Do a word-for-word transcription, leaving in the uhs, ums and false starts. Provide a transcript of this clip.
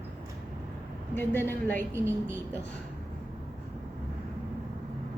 Ganda ng lightning dito.